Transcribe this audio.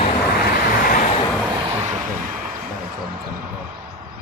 ผู้ชมได้ชมกันนะครับ